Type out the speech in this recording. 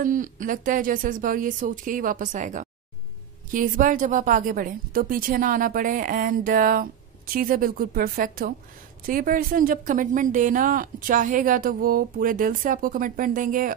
लगता है जैसे इस बार ये सोच के ही वापस आएगा कि इस बार जब आप आगे बढ़ें तो पीछे ना आना पड़े एंड चीज़ें बिल्कुल परफेक्ट हो। तो ये पर्सन जब कमिटमेंट देना चाहेगा तो वो पूरे दिल से आपको कमिटमेंट देंगे।